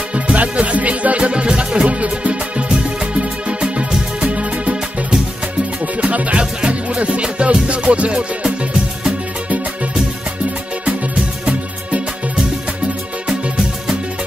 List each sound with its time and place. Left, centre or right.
0.1 s music: right
5.9 s music: right
10.9 s music: right
13.3 s music: centre